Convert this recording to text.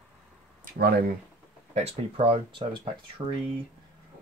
Running XP Pro Service Pack 3.